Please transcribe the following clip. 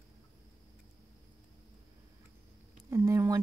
And then once